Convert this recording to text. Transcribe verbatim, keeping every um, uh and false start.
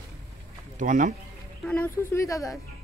তোমার নাম? আমার নাম সুস্মিতা দাস।